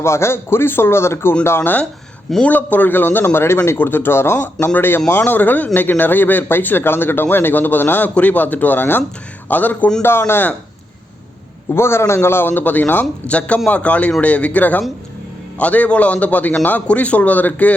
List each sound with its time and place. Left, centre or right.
0.0 s a man's voice: left
10.0 s a man's voice: left
11.7 s a man's voice: left